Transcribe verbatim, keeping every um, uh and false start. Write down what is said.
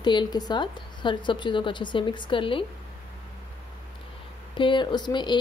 तेल के साथ हर सब चीज़ों को अच्छे से मिक्स कर लें। फिर उसमें एक।